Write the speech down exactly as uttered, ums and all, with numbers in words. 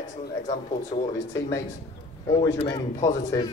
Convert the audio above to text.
Excellent example to all of his teammates, always remaining positive.